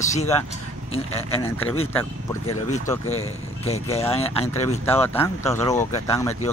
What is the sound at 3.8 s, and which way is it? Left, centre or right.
Speech, centre.